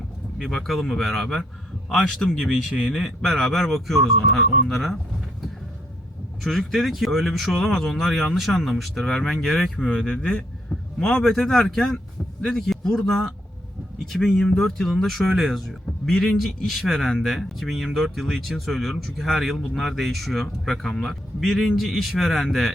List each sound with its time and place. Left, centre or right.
0.3 s speech: centre
2.0 s speech: centre
2.7 s speech: centre
6.4 s speech: centre